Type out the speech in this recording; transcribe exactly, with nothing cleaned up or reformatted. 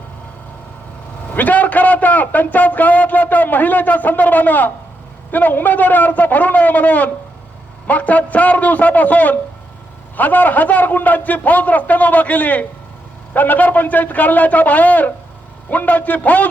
विचार करा, त्या त्यांच्याच गावातल्या त्या महिलेच्या संदर्भानं तिनं उमेदवारी अर्ज भरू नये म्हणून मागच्या चार दिवसापासून हजार हजार गुंडांची फौज रस्त्यानं उभा केली. त्या नगरपंचायत कार्यालयाच्या बाहेर गुंडांची फौज.